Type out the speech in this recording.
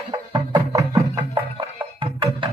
(no speech)